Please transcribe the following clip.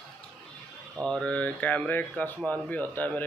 और कैमरे का सामान भी होता है मेरे।